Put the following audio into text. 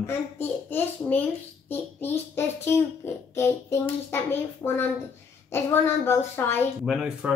And this moves. There's two gate thingies that move. There's one on both sides. When I first